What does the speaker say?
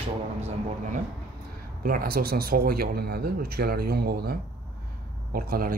Pichoqlarimiz ham bor mana. Bular asosan sovg'aga olinadi. Ruchkalari yong'oqdan, orqalari.